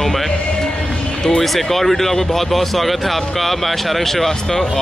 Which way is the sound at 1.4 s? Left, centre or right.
Centre.